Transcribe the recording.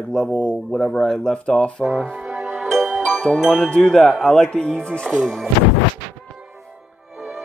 Level whatever I left off on. Don't want to do that. I like the easy stages.